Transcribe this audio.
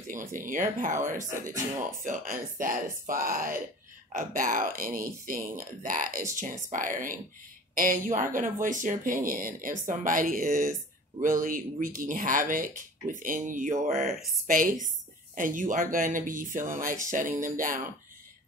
Within your power so that you won't feel unsatisfied about anything that is transpiring. And you are going to voice your opinion if somebody is really wreaking havoc within your space, and you are going to be feeling like shutting them down.